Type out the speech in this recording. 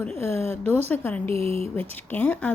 ஒரு தோசை கரண்டி வச்சுருக்கேன்.